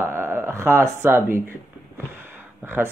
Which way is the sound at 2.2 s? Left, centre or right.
Right.